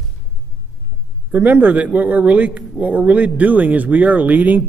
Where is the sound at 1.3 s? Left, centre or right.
Right.